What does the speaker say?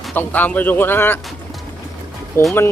ต้องตามไปดูนะฮะ โหมัน